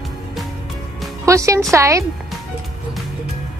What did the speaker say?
Who's inside?